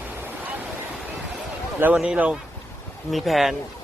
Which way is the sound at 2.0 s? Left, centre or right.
Right.